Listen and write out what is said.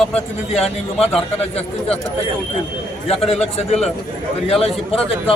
प्रतिनिधी आणि विमाधारकांना जास्तीत जास्त कसे होतील याकडे लक्ष दिलं तर LIC परत एकदा.